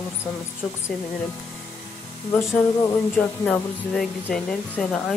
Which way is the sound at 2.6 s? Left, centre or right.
Centre.